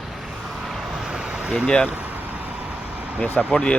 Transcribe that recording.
ఏం చేయాలి? మీరు సపోర్ట్.